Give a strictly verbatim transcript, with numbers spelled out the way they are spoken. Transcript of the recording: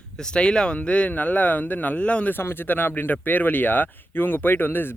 ஸ்டைலாக வந்து நல்லா வந்து நல்லா வந்து சமைச்சு தரேன் அப்படின்ற பேர் வழியாக இவங்க போயிட்டு வந்து.